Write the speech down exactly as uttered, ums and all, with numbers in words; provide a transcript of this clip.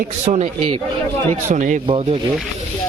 એકસો ને એક, એકસો ને એક ભાવ થયો છે.